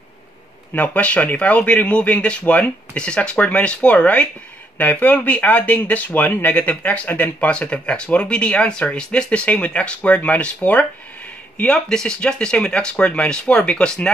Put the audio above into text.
Now question, if I will be removing this one, this is x squared minus 4, right? Now if I will be adding this one, negative x and then positive x, what will be the answer? Is this the same with x squared minus 4? Yup, this is just the same with x squared minus 4 because